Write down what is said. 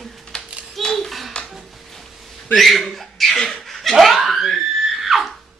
He.